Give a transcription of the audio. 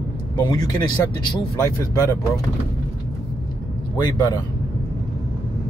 But when you can accept the truth, life is better, bro. It's way better.